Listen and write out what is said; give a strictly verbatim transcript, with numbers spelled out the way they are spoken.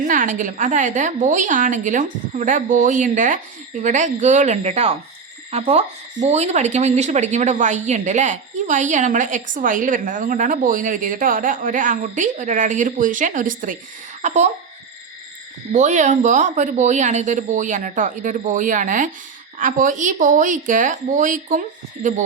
പെണ്ണാണെങ്കിലും, അതായത് ബോയ് ആണെങ്കിലും ഇവിടെ ബോയ് ഉണ്ട്, ഇവിടെ ഗേൾ ഉണ്ട് കേട്ടോ. അപ്പോൾ ബോയ് എന്ന് പഠിക്കുമ്പോൾ, ഇംഗ്ലീഷിൽ പഠിക്കുമ്പോൾ ഇവിടെ വൈ ഉണ്ട് അല്ലേ? ഈ വൈ ആണ് നമ്മൾ എക്സ് വൈയിൽ വരുന്നത്. അതുകൊണ്ടാണ് ബോയ് എന്ന് എഴുതിയത് കേട്ടോ. അവിടെ ഒരു ആൺകുട്ടി, ഒരാളാണെങ്കിൽ ഒരു പുരുഷൻ, ഒരു സ്ത്രീ. അപ്പോൾ ബോയ് ആകുമ്പോൾ, അപ്പോൾ ഒരു ബോയ് ആണ്, ഇതൊരു ബോയ് ആണ് കേട്ടോ, ഇതൊരു ബോയ് ആണ്. അപ്പോൾ ഈ ബോയ്ക്ക് ബോയ്ക്കും ഇത്.